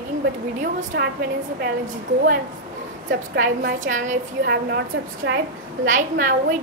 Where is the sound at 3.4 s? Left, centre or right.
Right.